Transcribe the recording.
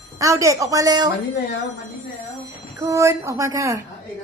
เอาเด็กออกมาเร็ว มานี่แล้วมานี่แล้ว คุณออกมาค่ะ เอก